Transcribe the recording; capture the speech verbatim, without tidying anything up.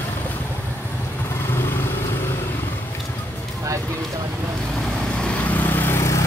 Five kilos sa kanila.